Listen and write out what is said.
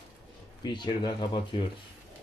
Bir kere daha kapatıyoruz.